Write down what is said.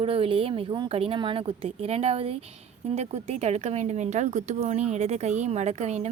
ஜூடோவிலேயே மிகவும் கடினமான குத்து. இரண்டாவது, இந்த குத்தை தடுக்க வேண்டுமென்றால் குத்துபவனின் இடது கையை மடக்க வேண்டும்.